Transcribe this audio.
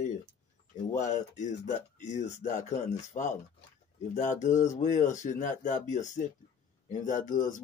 And why is thy countenance fallen? If thou doest well, should not thou be accepted? And if thou doest